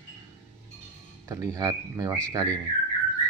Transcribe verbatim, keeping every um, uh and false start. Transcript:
Terlihat mewah sekali ini.